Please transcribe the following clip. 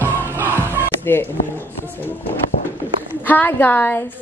Is that and then it say record. Hi guys.